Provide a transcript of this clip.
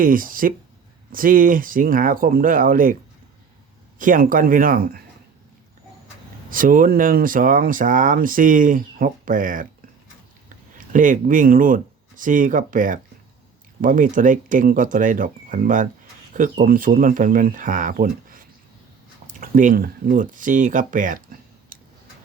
14 สิงหาคมเด้อเอาเลข เคียงก่อนพี่น้อง 0 1 2 3 4 6 8 เลขวิ่งรูด4กับ8บ่มีตัวใดเก่งก็ตัวใดดอกพันว่าคือกลมศูนย์มันเป็นหาพุ่น วิ่งรูด4กับ8